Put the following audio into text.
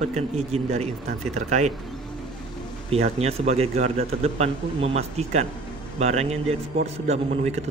Mendapatkan izin dari instansi terkait. Pihaknya sebagai garda terdepan memastikan barang yang diekspor sudah memenuhi ketentuan.